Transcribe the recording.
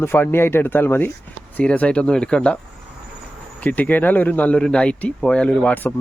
Funny ആയിട്ട് എടുത്താൽ മതി, സീരിയസ് ആയിട്ടൊന്നും എടുക്കണ്ട. കിട്ടിക്കഴിഞ്ഞാൽ ഒരു നല്ലൊരു നൈറ്റി, പോയാൽ ഒരു വാട്സപ്പ്.